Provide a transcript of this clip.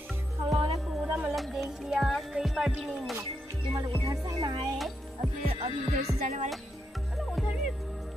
हम लोगों ने पूरा मतलब देख लिया, कहीं पर भी नहीं मिला। तो मतलब उधर से हम आए और फिर अभी उधर से जाने वाले, मतलब उधर भी।